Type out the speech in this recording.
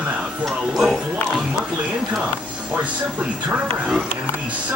Out for a lifelong monthly income, or simply turn around and resell.